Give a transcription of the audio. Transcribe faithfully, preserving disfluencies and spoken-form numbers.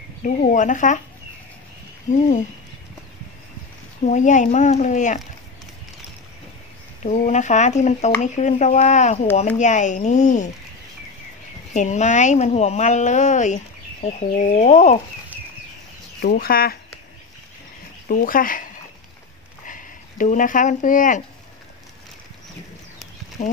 ดูหัวนะคะ นี่ หัวใหญ่มากเลยอะ่ะ ดูนะคะที่มันโตไม่ขึ้นเพราะว่าหัวมันใหญ่นี่ เห็นไหมมันหัวมันเลยโอ้โห ดูค่ะ ดูค่ะ ดูนะคะเพื่อนๆ